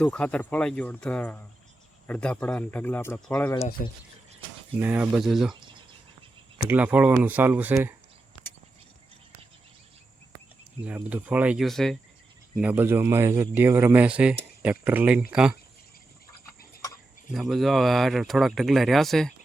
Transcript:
બધું ખાતર ફળાઈ ગયું, અડધા અડધા પડાના ઢગલા આપણે ફળવેલા છે. ને આ બાજુ જો ઢગલા ફોળવાનું ચાલુ છે. ને આ બધું ફળાઈ ગયું છે. ને આ બાજુ અમારે જો દેવ રમે છે ટ્રેક્ટર લઈને કાં. ને આ બાજુ હવે આ થોડાક ઢગલા રહ્યા છે.